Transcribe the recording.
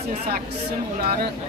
8 so'm, ulari.